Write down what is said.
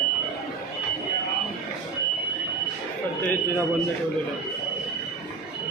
सध्या जिना बंद ठेवलेला आहे.